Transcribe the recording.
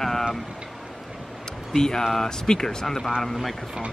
the speakers on the bottom of the microphone.